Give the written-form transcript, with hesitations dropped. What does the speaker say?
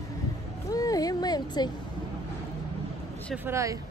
واه يا ميمتي شوف راي.